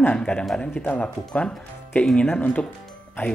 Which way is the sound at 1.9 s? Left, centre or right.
Left.